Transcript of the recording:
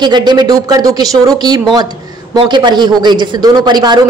के गड्ढे में डूबकर दो किशोरों की मौत मौके पर ही हो गई, जिससे दोनों परिवारों।